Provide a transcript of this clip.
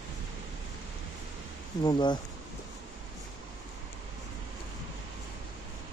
Ну да.